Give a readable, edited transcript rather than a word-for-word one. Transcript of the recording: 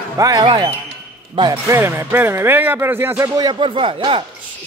Vaya, vaya. Vaya, espéreme, espéreme. Venga, pero sin hacer bulla, porfa. Ya.